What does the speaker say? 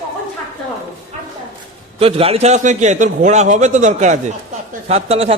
তোর গাড়ি ছাড়াস না কি হয়? তোর ঘোড়া হবে তো দরকার আছে। সাততলা।